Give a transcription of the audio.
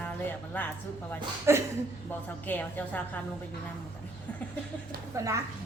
แล้วมันล่าสุดเพราะว่า บอกสาวแก่ว่าเจ้าสาวคำลงไปอยู่นำกัน ปะนะ